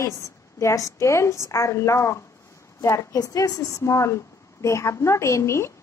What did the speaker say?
Their tails are long, their faces small, they have not any.